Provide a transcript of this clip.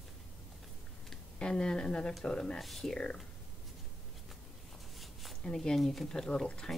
And then another photo mat here. And again, you can put a little tiny